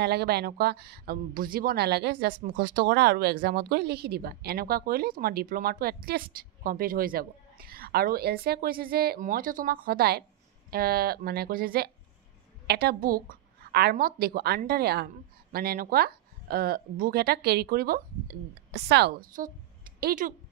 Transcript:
নালাগে বা এনেকুৱা বুজিব নালাগে, জাষ্ট মুখস্থ কৰা আৰু এক্সামত গৈ লিখি দিবা। এনেকুৱা কৰিলে তোমাৰ ডিপ্ল'মাটো at least complete হৈ যাব। আৰু এলচিয়াই কৈছে যে মইতো তোমাক সদায় মানে কৈছে যে এটা বুক আৰ্মত দেখোঁ, আণ্ডাৰ এ আৰ্ম, মানে এনেকুৱা বুক এটা কেৰি কৰিব চাওঁ। চ' এইটো।